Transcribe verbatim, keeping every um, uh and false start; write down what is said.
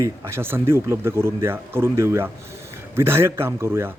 अशा संधी उपलब्ध करून द्या करून देऊया, विधायक काम करूया.